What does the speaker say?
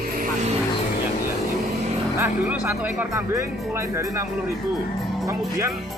Iya. Nah, dulu satu ekor kambing mulai dari 60.000. Kemudian